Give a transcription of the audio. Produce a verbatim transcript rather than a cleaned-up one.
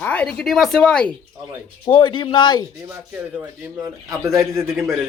হ্যাঁ, এটা কি ডিম আছে ভাই? হ্যাঁ ভাই। কই ডিম নাই? ডিম আটকে রয়েছে ভাই, ডিম আপনি যাইতে যেতে ডিম বাইরে।